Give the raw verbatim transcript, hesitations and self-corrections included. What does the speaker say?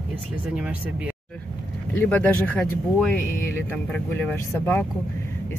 Если занимаешься бегом, либо даже ходьбой, или там прогуливаешь собаку. И